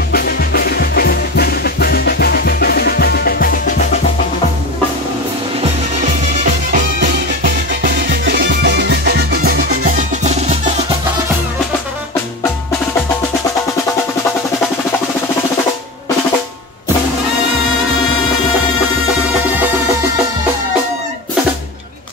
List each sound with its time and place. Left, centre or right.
0.1 s music: left
6.7 s music: right